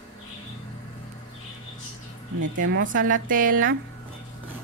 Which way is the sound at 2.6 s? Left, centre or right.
Right.